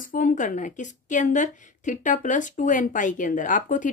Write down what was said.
Transform करना है किसके अंदर, theta plus 2n पाई के अंदर। आपको।